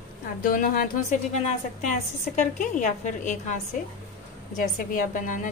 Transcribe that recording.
आप दोनों हाथों से भी बना सकते हैं ऐसे से करके, या फिर एक हाथ से, जैसे भी आप बनाना।